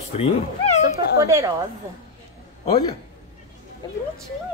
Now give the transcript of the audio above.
Monstrinho? Super poderosa. Olha. É bonitinho.